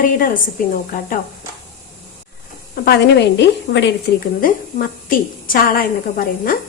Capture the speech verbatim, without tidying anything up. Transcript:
കറിയുടെ റെസിപ്പി നോക്കാം കേട്ടോ. അപ്പം അതിനു വേണ്ടി ഇവിടെ എടുത്തിരിക്കുന്നത് മത്തി, ചാള എന്നൊക്കെ പറയുന്ന.